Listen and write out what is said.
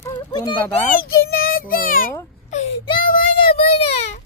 Bunda da bu.